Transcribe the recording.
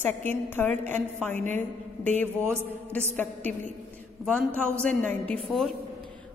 Second, third and final day was respectively 1094.